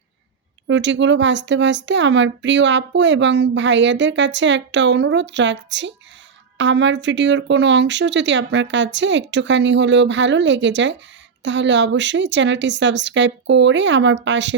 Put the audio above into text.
রুটিগুলো ভাজতে ভাজতে আমার প্রিয় আপু এবং ভাইয়াদের কাছে একটা অনুরোধ রাখছি, আমার ভিডিওর কোনো অংশ যদি আপনার কাছে একটুখানি হলেও ভালো লেগে যায় তাহলে অবশ্যই চ্যানেলটি সাবস্ক্রাইব করে আমার পাশে।